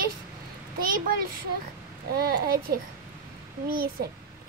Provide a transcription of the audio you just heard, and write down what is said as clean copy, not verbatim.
Есть три больших этих мисок.